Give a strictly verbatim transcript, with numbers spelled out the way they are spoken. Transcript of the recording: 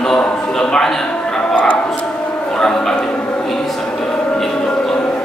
Dorong, sudah banyak berapa ratus orang baca buku ini sampai menjadi dokter.